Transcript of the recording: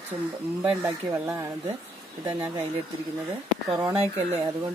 മുമ്പേ ഉണ്ടാക്കിയ വെള്ളമാണിത്. ഇതാ ഞാൻ കയ്യിലെടുത്തിരിക്കുന്നത്. കൊറോണയൊക്കെ അല്ലേ, അതുകൊണ്ട്.